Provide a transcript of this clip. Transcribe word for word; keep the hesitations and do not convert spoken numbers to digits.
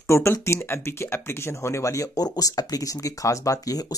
total तीन M B की application होने वाली है और उस एप्लीकेशन की खास बात यह है, उस